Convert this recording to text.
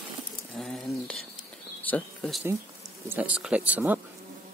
And so first thing is let's collect some up.